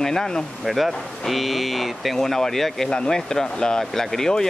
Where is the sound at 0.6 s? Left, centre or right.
Centre.